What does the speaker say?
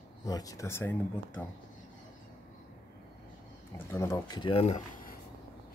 Ó, aqui tá saindo o botão da Dona Valquiriana.